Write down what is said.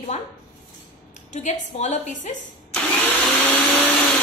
One to get smaller pieces.